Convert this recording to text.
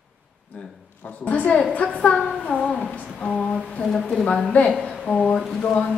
네, 박수. 사실 착상형 전략들이 많은데 이번.